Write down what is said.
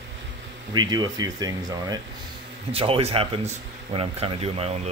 Redo a few things on it, which always happens when I'm kind of doing my own little.